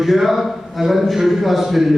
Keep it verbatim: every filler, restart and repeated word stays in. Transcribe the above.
Çocuğa efendim çocuk aspirini.